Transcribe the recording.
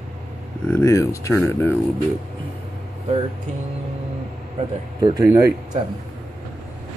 It is. Turn that down a little bit. 13, right there. 13.8. 7.